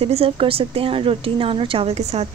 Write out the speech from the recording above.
भी सर्व कर सकते हैं, रोटी, नान और चावल के साथ।